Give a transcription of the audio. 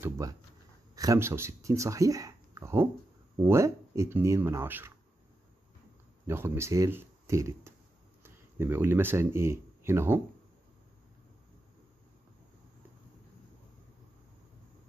تبقى 65 صحيح اهو و2 من 10. ناخد مثال تالت، لما يقول لي مثلا إيه هنا اهو.